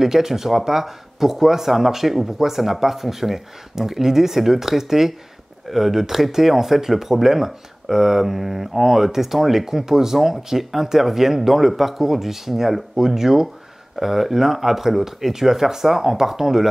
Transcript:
Les cas, tu ne sauras pas pourquoi ça a marché ou pourquoi ça n'a pas fonctionné. Donc l'idée, c'est de traiter en fait le problème en testant les composants qui interviennent dans le parcours du signal audio l'un après l'autre. Et tu vas faire ça en partant de la